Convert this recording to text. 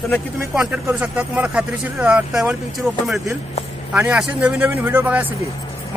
तर नक्की तुम्ही कॉन्टॅक्ट करू शकता, तुम्हाला खात्रीशीर तैवान पिंकची रोपं मिळतील. आणि असे नवीन नवीन व्हिडिओ बघायसाठी.